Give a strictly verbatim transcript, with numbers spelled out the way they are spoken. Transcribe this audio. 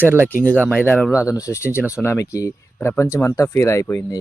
సిక్సర్ల కింగ్గా మైదానంలో అతను సృష్టించిన సునామీకి ప్రపంచమంతా ఫిదా అయిపోయింది.